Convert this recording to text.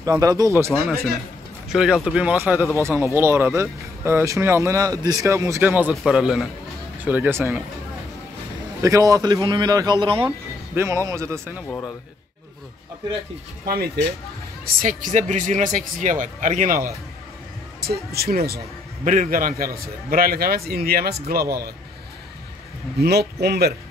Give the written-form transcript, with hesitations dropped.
Bu yoqda dollar narsani. Şöyle kelib turib bemalol xarid etib olsanglar bo'laveradi. Shuni yonida yana diska, muzika ham hozir beradilar. Şöyle kelsanglar. Ekranlar telefon nomerlari qoldiraman. Bemalol murojaat etsanglar bo'laveradi. Operativ памяти 8'e 128 GB originali. 3 milyon so'm. 1 yil garantiyalisi. 1 oylik emas, Indiya emas, globali. Note 11.